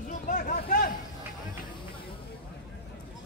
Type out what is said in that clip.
Bak Hakan.